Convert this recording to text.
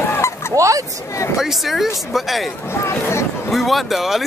What? Are you serious? But hey, we won though. At least.